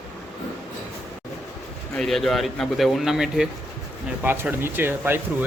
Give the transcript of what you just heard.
અહીં રહ્યા જો, આ રીતના બધા ઓર્નામેન્ટ છે અને પાછળ નીચે પાથરું.